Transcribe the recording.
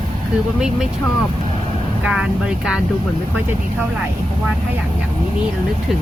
คือว่าไม่ชอบ การบริการดูเหมือนไม่ค่อยจะดีเท่าไหร่ เพราะว่าถ้าอย่างมินี่เรานึกถึง